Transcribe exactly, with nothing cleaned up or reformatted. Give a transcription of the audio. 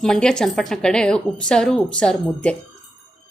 ಮಂಡ್ಯ ಚನ್ನಪಟ್ಟಣ ಕಡೆ ಉಪ್ಸಾರು, ಉಪ್ಸಾರು ಮುದ್ದೆ.